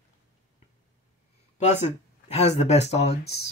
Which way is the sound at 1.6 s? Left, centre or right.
Left.